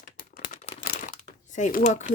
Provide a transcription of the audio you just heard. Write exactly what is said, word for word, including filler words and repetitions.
ไส้อั่วคือ